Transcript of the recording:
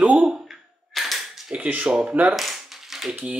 Glue, एक sharpener, एक।